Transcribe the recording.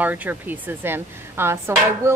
Larger pieces in. So I will